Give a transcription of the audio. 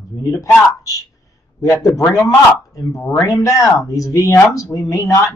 We need a patch. We have to bring them up and bring them down. These VMs, we may not